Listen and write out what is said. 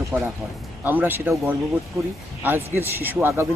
করা হয়। আমরা সেটাও গর্ববোধ করি। আজকের শিশু আগামী।